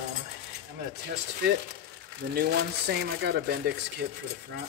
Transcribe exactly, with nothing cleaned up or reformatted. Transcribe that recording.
Um, I'm gonna test fit the new one. Same, I got a Bendix kit for the front.